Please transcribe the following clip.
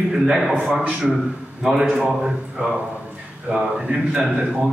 A lack of functional knowledge of an implant that